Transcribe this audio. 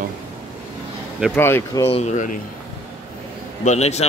They're probably closed already. But next time.